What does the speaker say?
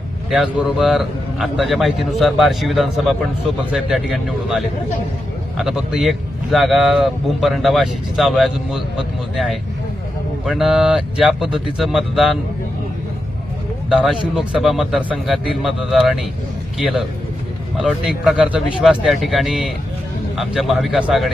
त्याचबरोबर आत्ताच्या माहितीनुसार बार्शी विधानसभा पण सोपल साहेब त्या ठिकाणी निवडून आले. आता फक्त एक जागा भूमपरंडा वाशीची चालू आहे, अजून मतमोजणी आहे. पण ज्या पद्धतीचं मतदान धाराशिव लोकसभा मतदारसंघातील मतदारांनी केलं, मला वाटतं एक प्रकारचा विश्वास त्या ठिकाणी आमच्या महाविकास आघाडी.